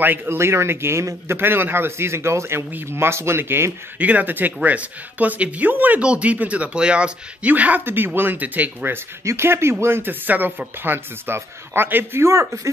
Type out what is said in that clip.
Like later in the game, depending on how the season goes, and we must win the game, you're going to have to take risks. Plus, if you want to go deep into the playoffs, you have to be willing to take risks. You can't be willing to settle for punts and stuff. If